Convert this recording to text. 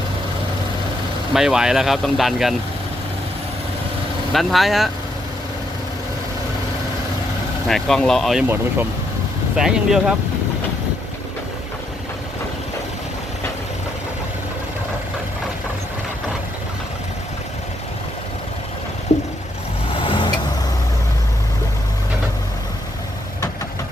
ไม่ไหวแล้วครับ ต้องดันกัน ดันท้ายฮะ แหมกล้องเราเอายังหมดท่านผู้ชม แสงอย่างเดียวครับ